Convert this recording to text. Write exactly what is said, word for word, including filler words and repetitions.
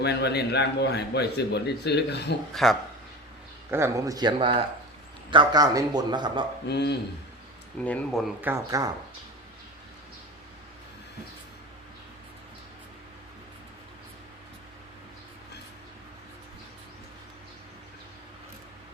แม่นว่าเน้นล่างบ่ให้บ่ให้ซื้อบนที่ซื้อเขา ครับ ก็ท่านผมจะเขียนว่า เก้าเก้า เน้นบนนะครับเนาะ อืม เน้นบน เก้าเก้า